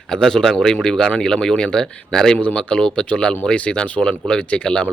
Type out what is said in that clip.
அதுதான் சொல்கிறாங்க, உரை முடிவு காணன் இளமையோன் என்ற நரைமுது மக்கள் ஒப்பச் சொல்லால் முறை செய்தான் சோழன் குலவிச்சை கல்லாமல்.